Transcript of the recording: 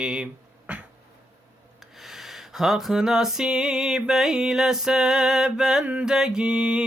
Hak nasip eylese bendegi.